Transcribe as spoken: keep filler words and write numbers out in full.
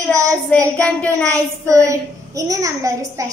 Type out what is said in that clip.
Welcome to Nice Food. ഇന്ന് നമ്മളൊരു special.